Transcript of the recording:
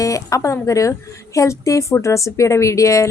അപ്പോൾ നമുക്കൊരു healthy food റെസിപ്പിയുടെ video.